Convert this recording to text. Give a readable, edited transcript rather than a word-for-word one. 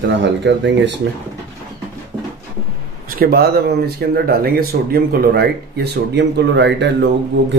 इतना हल कर देंगे इसमें। उसके बाद अब हम इसके अंदर डालेंगे सोडियम क्लोराइड। ये सोडियम क्लोराइड है, लोग वो।